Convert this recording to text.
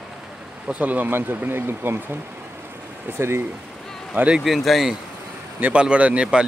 पसलमा मान्छेहरू पनि एकदम कम छन्। यसरी हरेक दिन चाहिँ नेपालबाट नेपाली।